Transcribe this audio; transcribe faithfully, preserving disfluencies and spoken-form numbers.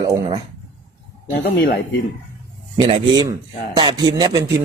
ละองค์เห็นไหม ยังต้องมีหลายพิมพ์ มีหลายพิมพ์ ใช่ แต่พิมพ์เนี้ยเป็นพิมพ์